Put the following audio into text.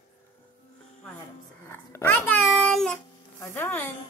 I had him sitting next to me. I'm done. I'm done.